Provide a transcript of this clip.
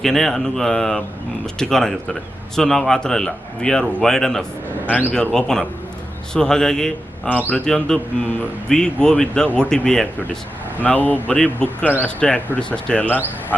Stick on ಆಗಿರ್ತಾರೆ. So ನಾವು ಆ ಥರ ಇಲ್ಲ. We are wide enough and we are open up. So ಹಾಗಾಗಿ ಪ್ರತಿಯೊಂದು we go with the OTB activities. ನಾವು ಬರೀ ಬುಕ್ ಅಷ್ಟೇ, ಆ್ಯಕ್ಟಿವಿಟೀಸ್ ಅಷ್ಟೇ ಅಲ್ಲ.